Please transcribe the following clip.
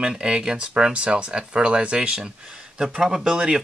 Egg and sperm cells at fertilization. The probability of